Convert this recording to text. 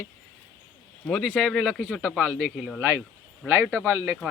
મોદી સાહેબને લખીશું ટપાલ, દેખી લો, લાઈવ લાઈવ ટપાલ લેખવાની.